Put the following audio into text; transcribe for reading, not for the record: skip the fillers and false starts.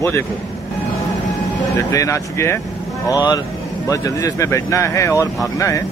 वो देखो ये ट्रेन आ चुकी है और बस जल्दी से इसमें बैठना है और भागना है।